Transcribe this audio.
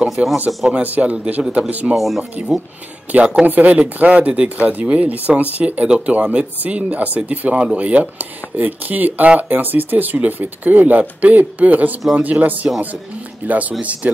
Conférence provinciale des chefs d'établissement au Nord Kivu, qui a conféré les grades des gradués, licenciés et docteurs en médecine à ses différents lauréats et qui a insisté sur le fait que la paix peut resplendir la science. Il a sollicité.